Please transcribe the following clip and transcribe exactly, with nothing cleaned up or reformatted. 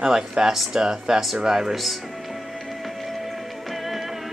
I like fast, uh, fast survivors.